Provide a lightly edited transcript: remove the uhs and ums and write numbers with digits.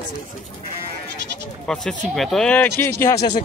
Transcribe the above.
450. É, que raça é essa?